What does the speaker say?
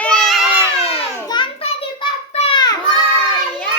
Ganpati Bappa.